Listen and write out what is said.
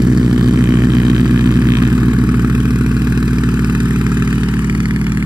(no speech)